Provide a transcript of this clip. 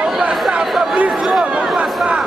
Vamos passar, Fabrício! Vamos passar!